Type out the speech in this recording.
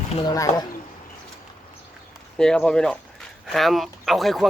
ไม่ต้องล้างนะ นี่ครับพ่อพี่น้อง ห้ามเอาไขควง